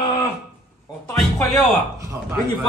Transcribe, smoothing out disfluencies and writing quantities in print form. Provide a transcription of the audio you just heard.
好大一块料啊！给你发。